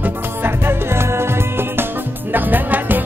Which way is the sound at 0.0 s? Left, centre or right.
Right.